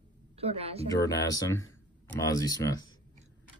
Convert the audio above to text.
Jordan Addison. Jordan Addison. Mazi Smith.